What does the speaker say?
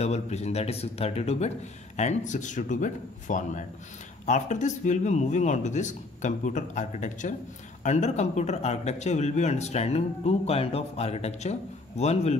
Double precision, that is 32-bit and 62-bit format. After this, we will be moving on to this computer architecture. Under computer architecture, we will be understanding two kind of architecture. One will